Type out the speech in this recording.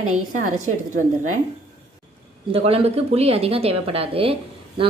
நைஸாக அரைச்சி எடுத்துகிட்டு வந்துடுறேன். இந்த குழம்புக்கு புளி அதிகம் தேவைப்படாது. நான்